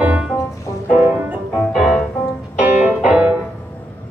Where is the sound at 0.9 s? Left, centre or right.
Right.